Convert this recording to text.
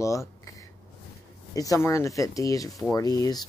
Look. It's somewhere in the 50s or 40s.